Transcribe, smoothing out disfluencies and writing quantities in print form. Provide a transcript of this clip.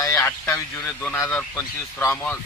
आहे 28 जुलै 2025 श्रावण.